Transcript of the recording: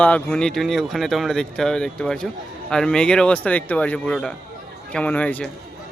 ঘুনি টুনি ওখানে তোমরা দেখতে হবে, দেখতে পারছো। আর মেঘের অবস্থা দেখতে পারছো পুরোটা কেমন হয়েছে।